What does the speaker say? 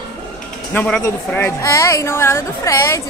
Namorada do Fred. É, e namorada do Fred.